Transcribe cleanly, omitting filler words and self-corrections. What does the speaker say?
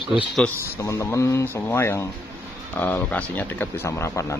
Agustus. Teman-teman semua yang lokasinya dekat bisa merapat.